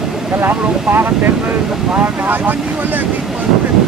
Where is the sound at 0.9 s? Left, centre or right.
Right.